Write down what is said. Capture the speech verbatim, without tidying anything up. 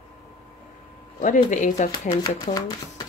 What is the Eight of Pentacles?